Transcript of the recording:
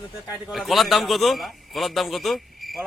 কলার দাম কত? কলার দাম কত?